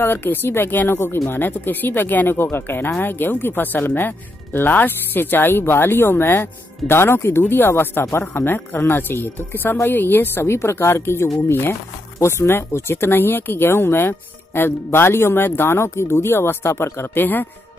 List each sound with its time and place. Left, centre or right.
0.0 s speech: left